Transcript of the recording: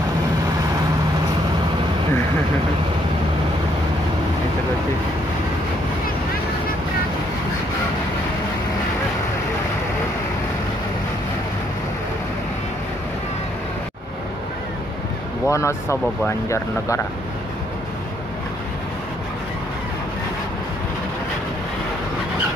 Eksekutif. Wonosobo Banjarnegara.